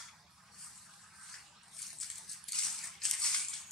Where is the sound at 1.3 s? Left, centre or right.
Centre.